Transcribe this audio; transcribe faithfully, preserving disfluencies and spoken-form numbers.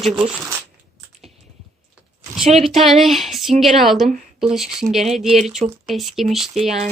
Cubur. Şöyle bir tane sünger aldım. Bulaşık süngeri. Diğeri çok eskimişti yani.